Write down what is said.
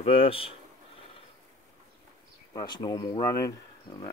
Reverse, that's normal running, and that.